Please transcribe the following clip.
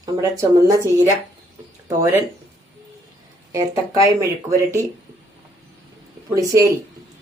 നമ്മുടെ ചുമന്ന ചീര തോരൻ, ഏത്തക്കായ മെഴുക്കുപുരട്ടി, പുളിശ്ശേരി.